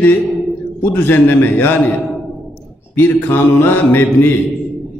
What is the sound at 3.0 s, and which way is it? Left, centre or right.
Music, left.